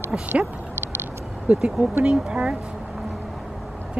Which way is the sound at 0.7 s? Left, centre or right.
Right.